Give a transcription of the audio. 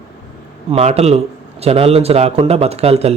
మాటలు జనాల నుంచి రాకుండా బతకాలి తల్లి.